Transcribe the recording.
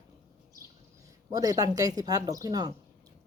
บ่ได้ตั้งใจสิผัดดอกพี่น้อง